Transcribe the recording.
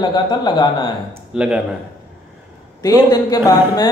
लगातार लगाना है। लगाना है। 3 दिन के बाद में।